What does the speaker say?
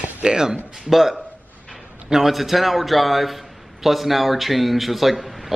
Damn. But no, it's a 10-hour drive plus an hour change. So it's like